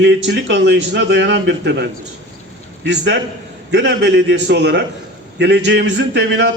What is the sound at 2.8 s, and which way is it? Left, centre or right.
A man's voice, right.